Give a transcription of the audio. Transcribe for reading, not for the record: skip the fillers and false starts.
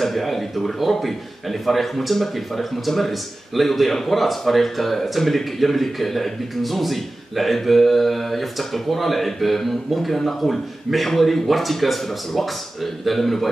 السابعة للدوري الأوروبي. يعني فريق متمكن، فريق متمرس، لا يضيع الكرات، فريق يملك لاعب مثل نزونزي، لاعب يفتك الكره، لاعب ممكن ان نقول محوري وارتكاز في نفس الوقت إذا لم نبالغ.